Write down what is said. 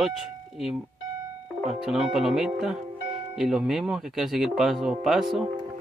Y accionamos palomita y lo mismo que quiero seguir paso a paso.